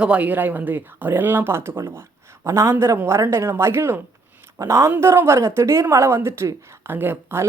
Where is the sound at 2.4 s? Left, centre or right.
Right.